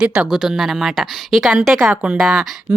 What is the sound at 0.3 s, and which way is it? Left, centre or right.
Speech, centre.